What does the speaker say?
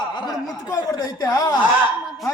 ఇప్పుడు ముట్టుకోకూడదు అయితే.